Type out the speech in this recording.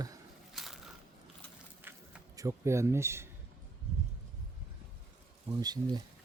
Çok beğenmiş. Bunu şimdi.